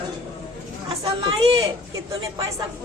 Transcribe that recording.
असं नाही की तुम्ही पैसा.